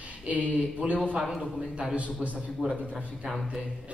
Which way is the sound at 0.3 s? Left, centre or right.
Right.